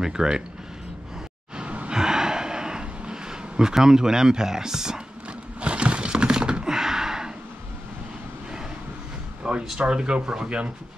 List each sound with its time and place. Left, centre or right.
0.0 s speech: right
1.9 s gasp: right
3.7 s speech: centre
5.6 s a sound: right
9.5 s a sound: right
9.8 s speech: right